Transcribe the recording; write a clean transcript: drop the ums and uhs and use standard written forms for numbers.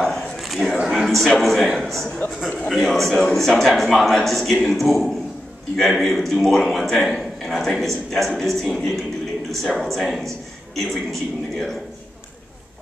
You know, we can do several things. You know, so sometimes it's not just getting in the pool. You got to be able to do more than one thing. And I think that's what this team here can do. They can do several things if we can keep them together.